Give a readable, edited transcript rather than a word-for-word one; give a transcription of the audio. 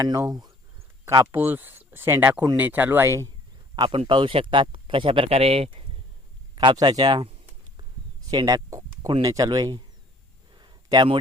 मित्रांनो, कापूस शेंडा खुडणे चालू आहे. आपण पाहू शकतात कशा प्रकारे कापसाच्या शेंडा खुडणे चालू आहे. त्यामुळे.